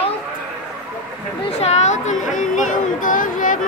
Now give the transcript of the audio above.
Beschaut und ini untuk.